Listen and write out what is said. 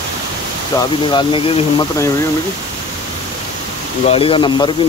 चाबी निकालने की भी हिम्मत नहीं हुई उनकी, गाड़ी का नंबर भी।